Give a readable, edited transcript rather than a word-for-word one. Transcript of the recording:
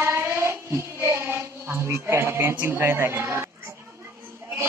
আর একটা পেন্সিল খায় থাকে।